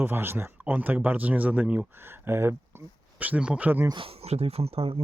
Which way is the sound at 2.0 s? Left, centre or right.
Right.